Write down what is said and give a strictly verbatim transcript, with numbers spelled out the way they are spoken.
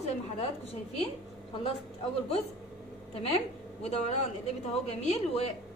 زي ما حضراتكم شايفين خلصت أول جزء، تمام، ودوران الابط اهو جميل. و.